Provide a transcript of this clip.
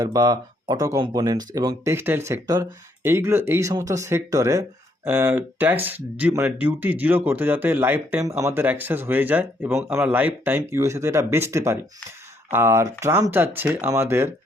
বা auto components এবং textile sector, এইগুলো, এই সমস্ত সেক্টরে ট্যাক্স মানে ডিউটি জিরো করতে, যাতে লাইফ টাইম আমাদের অ্যাক্সেস হয়ে যায় এবং আমরা লাইফ টাইম ইউএসএতে এটা বেচতে পারি। আর ট্রাম্প চাচ্ছে আমাদের।